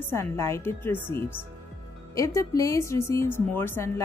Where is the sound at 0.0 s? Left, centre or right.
Centre.